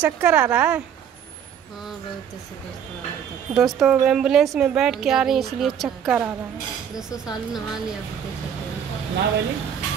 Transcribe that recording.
चक्कर आ रहा है। हाँ, बहुत ऐसे दोस्तों आ रहा था। दोस्तों एम्बुलेंस में बैठ के आ रही हूँ, इसलिए चक्कर आ रहा है। दोस्तों सालू नहा लिया, देख सकते हैं। ना वाली।